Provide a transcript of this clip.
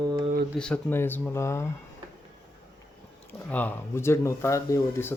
दिसत नाहीच मला. हा, उजेड नव्हता, देव दिसत.